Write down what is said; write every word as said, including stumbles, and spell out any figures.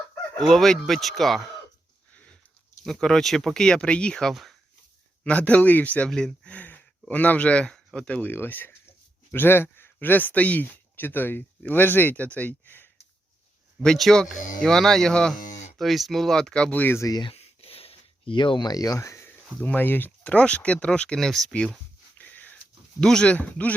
Ловить бичка. Ну, коротше, поки я приїхав, нателився, блін. Вона вже отелилась. Вже, вже стоїть, чи той, лежить оцей бичок, і вона його, той мулатка, облизує. Йо-майо. Думаю, трошки-трошки не вспів. Дуже, дуже.